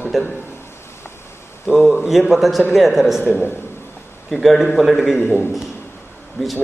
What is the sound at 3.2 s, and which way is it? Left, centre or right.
Speech, right.